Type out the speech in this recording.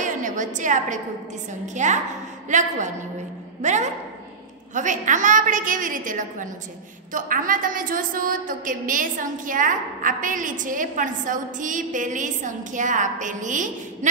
અને વચ્ચે આપણે ખૂટતી સંખ્યા લખવાની હોય, બરાબર? હવે આમાં આપણે કેવી રીતે લખવાનું છે? તો આમાં તમે જોશો તો કે બે સંખ્યા આપેલી છે, પણ સૌથી પહેલી સંખ્યા આપેલી.